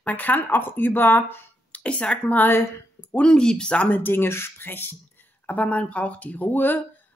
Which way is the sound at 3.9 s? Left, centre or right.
Left.